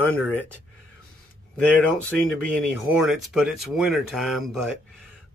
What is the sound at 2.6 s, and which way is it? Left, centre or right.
Speech, right.